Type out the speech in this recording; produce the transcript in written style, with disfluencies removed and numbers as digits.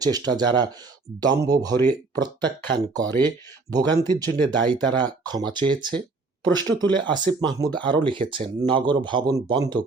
চেষ্টা যারা দম্ভ ভরে প্রত্যাখ্যান করে, ভোগান্তির জন্য দায়ী তারা ক্ষমা চেয়েছে। প্রশ্ন তুলে আসিফ মাহমুদ আরও লিখেছেন, নগর ভবন বন্ধ।